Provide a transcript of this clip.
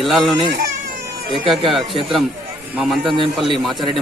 జిల్లాలోనే ఏకైక క్షేత్రం మా మంతన్దేవన్పల్లి మాచారెడ్డి.